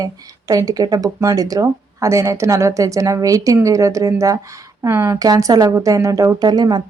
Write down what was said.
Train ಟಿಕೆಟ್ನ book ಮಾಡಿದರು. ಅದೇನಾಯಿತು, 45 ಜನ ವೆಯ್ಟಿಂಗ್ ಇರೋದ್ರಿಂದ ಕ್ಯಾನ್ಸಲ್ ಆಗುತ್ತೆ ಅನ್ನೋ ಡೌಟಲ್ಲಿ ಮತ್ತೆ.